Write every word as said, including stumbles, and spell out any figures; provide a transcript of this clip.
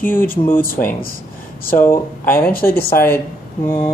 Huge mood swings. So I eventually decided, mm,